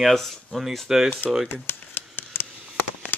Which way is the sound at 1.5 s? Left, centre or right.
Left.